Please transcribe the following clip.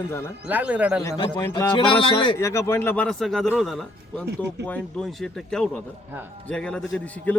झाला. लागले रडायला. एका पॉइंटला बराचसा गदारोळ झाला, पण तो पॉईंट 200% आउट होता. जगाला तर कधी शिकेल.